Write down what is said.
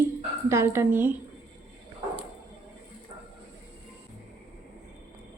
ডালটা নিয়ে।